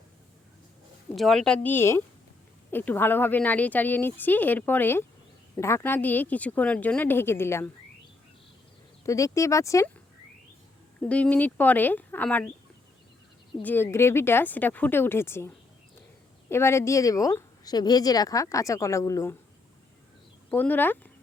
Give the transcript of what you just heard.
জলটা দিয়ে একটু ভালোভাবে নাড়িয়ে চাড়িয়ে নিচ্ছি। এরপরে ঢাকনা দিয়ে কিছুক্ষণের জন্য ঢেকে দিলাম। তো দেখতেই পাচ্ছেন 2 মিনিট পরে আমার যে গ্রেভিটা সেটা ফুটে উঠেছে। এবারে দিয়ে দেব সে ভেজে রাখা কাঁচা কলাগুলো। বন্ধুরা,